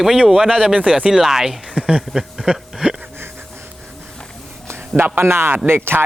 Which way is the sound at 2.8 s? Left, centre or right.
Right.